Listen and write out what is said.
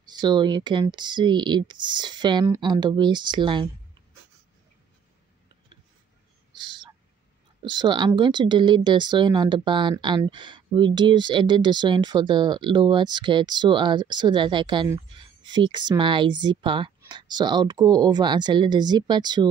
So you can see it's firm on the waistline. So I'm going to delete the sewing on the band and edit the sewing for the lower skirt so that I can fix my zipper. So I'll go over and select the zipper tool.